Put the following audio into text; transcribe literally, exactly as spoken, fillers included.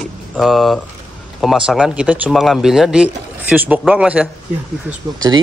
Uh, pemasangan kita cuma ngambilnya di fuse box doang, Mas ya? Ya, di fuse box. Jadi.